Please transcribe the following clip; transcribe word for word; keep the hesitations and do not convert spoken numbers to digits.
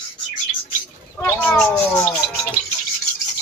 Oh.